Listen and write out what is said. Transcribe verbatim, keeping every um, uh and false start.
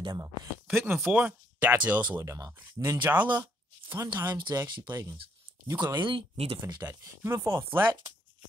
Demo. Pikmin four, that's also a demo. Ninjala, fun times to actually play against. Yooka-Laylee, need to finish that. Human Fall Flat.